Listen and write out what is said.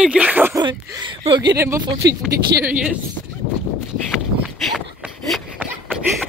My God. Bro, get in before people get curious.